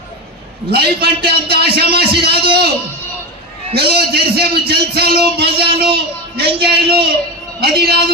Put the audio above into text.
Life అంటే అంత ఆషామాషి కాదు. ఏదో జరిసేపు జల్సాలు, మజాలు, ఎంజాయ్లు అది కాదు.